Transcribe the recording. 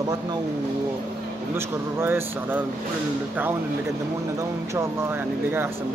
طلباتنا، وبنشكر الرئيس على كل التعاون اللي قدموه لنا ده، وان شاء الله يعني اللي جاي أحسن.